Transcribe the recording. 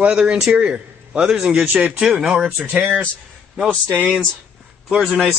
Leather interior. Leather's in good shape too. No rips or tears, no stains. Floors are nice.